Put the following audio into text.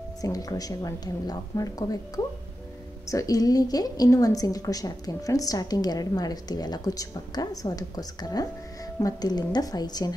Single ಕ್ರೋಶೆಗೆ one time lock ಮಾಡ್ಕೋಬೇಕು. So ಇಲ್ಲಿಗೆ ಇನ್ನೂ ಒಂದು ಸಿಂಗಲ್ ಕ್ರೋಶೆ ಹಾಕ್ತೀನಿ ಫ್ರೆಂಡ್ಸ್. ಸ್ಟಾರ್ಟಿಂಗ್ ಎರಡು ಮಾಡಿರ್ತೀವಿ ಅಲ್ಲ ಕುಚ್ಚು ಪಕ್ಕ, ಸೊ ಅದಕ್ಕೋಸ್ಕರ ಮತ್ತು ಇಲ್ಲಿಂದ 5 ಚೈನ್.